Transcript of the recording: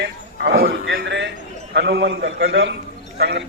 Amol Kendre, Hanumant Kadam.